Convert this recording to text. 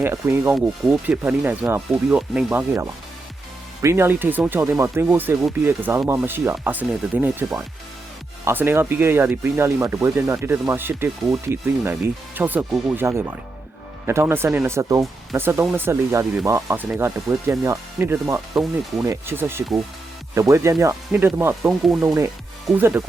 အခွင့်အရေးကောင်းကိုဂိုးအဖြစ်ဖန်တီးနိုင်စွမ်းကပိုပြီးတော့နှိမ်ပါခဲ့တာပါ။ပရီးမီးယားလိထိပ်ဆုံး6သင်းမှာသွင်းဂိုး10ဂိုးပြည့်တဲ့ကစားသမားမရှိတာအာဆင်နယ်တသင်းနဲ့ဖြစ်ပါတယ်။အာဆင်နယ်ကပြီးခဲ့တဲ့ရာသီပရီးမီးယားလိမှာတပွဲပျမ်းမျှ1.81ဂိုးအထိသွင်းယူနိုင်ပြီး69ဂိုးရခဲ့ပါတယ်။2022-23 23-24ရာသီတွေမှာအာဆင်နယ်ကတပွဲပျမ်းမျှ2.32ဂိုးနဲ့88ဂိုးတပွဲပျမ်းမျှ2.3ဂိုးနှုန်းနဲ့92